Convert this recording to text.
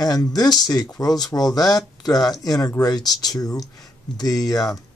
And this equals, well, that integrates to the